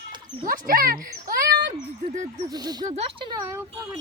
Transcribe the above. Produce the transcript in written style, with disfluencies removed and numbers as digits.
10টা, ওই আমার 10টা না।